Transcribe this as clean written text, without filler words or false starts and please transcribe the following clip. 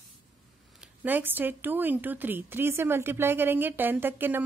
Next है 2 into 3, 3 से multiply करेंगे 10 तक के नंबर।